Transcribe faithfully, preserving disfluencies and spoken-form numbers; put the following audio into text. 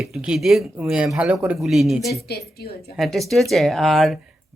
একটু ঘি দিয়ে উম, ভালো করে গুলিয়ে নিয়েছি। বেশ টেস্টি হয়েছে। হ্যাঁ, টেস্টি হয়েছে। আর।